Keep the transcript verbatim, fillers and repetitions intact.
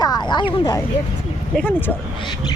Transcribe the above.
আয় আয়, এখানে আয়, এখানে চল।